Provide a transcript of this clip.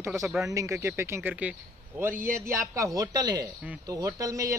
थोड़ा सा ब्रांडिंग करके, पैकिंग करके। और ये यदि आपका होटल है तो होटल में ये।